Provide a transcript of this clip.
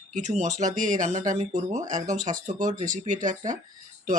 কিছু মশলা দিয়ে এই রান্নাটা আমি করব। একদম স্বাস্থ্যকর রেসিপি এটা একটা। তো।